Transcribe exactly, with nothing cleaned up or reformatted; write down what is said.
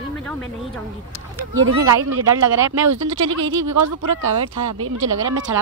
मैं जाऊँ, मैं नहीं जाऊँगी। ये देखिए गाइस, मुझे डर लग रहा है। मैं उस दिन तो चली गई थी because वो पूरा कवर था। अभी मुझे लग रहा है मैं छलांग।